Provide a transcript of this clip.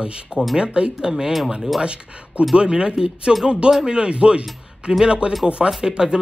Comenta aí também, mano. Eu acho que com 2 milhões... Se eu ganho 2 milhões hoje, primeira coisa que eu faço é ir pra Vila.